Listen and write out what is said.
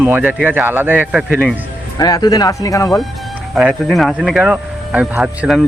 মজা, ঠিক আছে, আলাদাই একটা ফিলিংস। আরে এতদিন আসেনি কেন বল? আর এতদিন আসেনি কেন? আমি ভাবছিলাম।